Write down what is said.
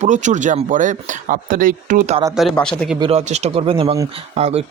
প্রচুর জ্যাম পড়ে। আপনারা একটু তাড়াতাড়ি বাসা থেকে বের হওয়ার চেষ্টা করবেন এবং।